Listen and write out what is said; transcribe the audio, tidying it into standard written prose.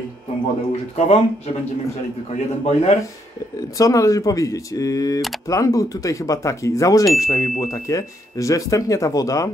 tą wodę użytkową, że będziemy grzeli tylko jeden bojler. Co należy powiedzieć? Plan był tutaj chyba taki, założenie przynajmniej było takie, że wstępnie ta woda